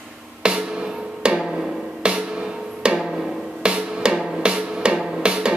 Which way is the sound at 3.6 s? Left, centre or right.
Centre.